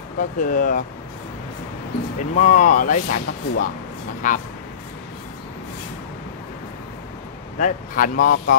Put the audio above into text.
ก็คือ เป็นหม้อไร้สารตะกั่วนะครับ ได้ผ่านมอก.